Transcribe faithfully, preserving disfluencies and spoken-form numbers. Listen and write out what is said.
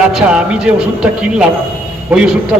আচ্ছা, আমি যে ওষুধটা কিনলাম ওই ওষুধটা।